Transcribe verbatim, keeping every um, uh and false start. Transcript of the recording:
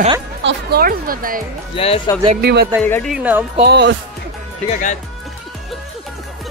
Of course बताएंगे। Yes, subjective बताइएगा, ठीक ना, ऑफ कोर्स। ठीक है गाइस।